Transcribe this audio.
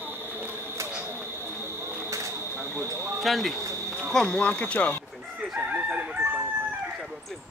Good. Candy, come, want catch her. Different station. Most of them are put on Richard Brooklyn.